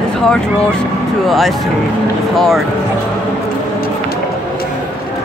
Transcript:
It's hard to roll to ice skate. It's hard.